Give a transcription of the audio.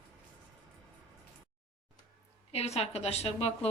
Evet arkadaşlar, baklava.